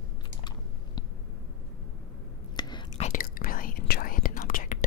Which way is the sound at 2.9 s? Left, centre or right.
Left.